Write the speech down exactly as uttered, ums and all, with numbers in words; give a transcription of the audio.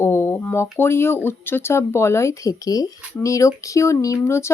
ও মকরীয় উচ্চচাপ বলয় থেকে নিরক্ষীয় নিম্নচাপ।